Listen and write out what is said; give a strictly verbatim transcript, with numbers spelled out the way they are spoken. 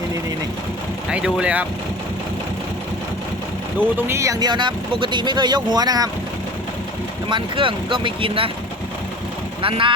นี่นี่นี่ ให้ดูเลยครับ ดูตรงนี้อย่างเดียวนะ ปกติไม่เคยยกหัวนะครับ น้ำมันเครื่องก็ไม่กินนะ นานๆ